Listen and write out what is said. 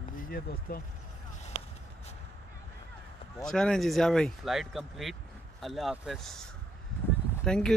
लीजिए दोस्तों, चलें जी ज़िया भाई, फ्लाइट कंप्लीट। अल्लाह हाफिज़। Thank you.